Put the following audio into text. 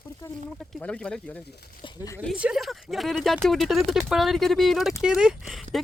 ഒരു കരിമീൻ ഉടക്കി. ഈശ്വരാ, ഞാൻ ചൂണ്ടിട്ട് നിന്നിട്ട് ഇപ്പോഴാണ് എനിക്കൊരു മീൻ ഉടക്കിയത്.